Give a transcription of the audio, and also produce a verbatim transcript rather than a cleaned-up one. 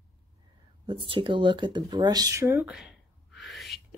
Let's take a look at the brush stroke.